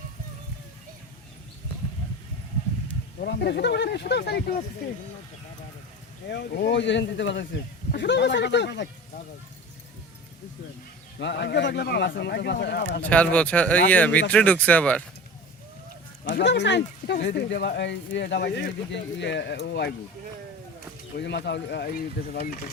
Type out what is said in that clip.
ওই যে দিতে বাজাইছে। মাছের মতো মাছ। ছাড়বো, ইয়ে ভিতরে ঢুকছে আবার। যেদিক দিয়ে ইয়ে ডাবাইছে সেদিকে ইয়ে ও আইবো। ওই যে মাথা এই।